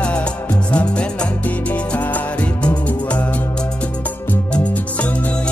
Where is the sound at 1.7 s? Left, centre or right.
Left.